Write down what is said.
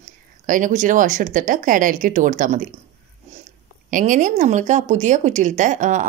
കഴിഞ്ഞ കുറ്റിയുടെ വാഷ് എടുത്തിട്ട് കേടായിലേക്ക് ഇട്ട് കൊടുത്താൽ മതി. എങ്ങനെയും നമ്മൾക്ക് ആ പുതിയ കുറ്റിയിലത്തെ